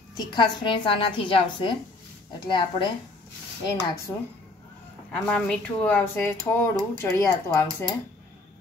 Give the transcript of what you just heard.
તીખાસ friends આનાથી જ આવશે, એટલે આપણે એ નાખશું. આમાં મીઠું આવશે, થોડું ચડિયાતું આવશે.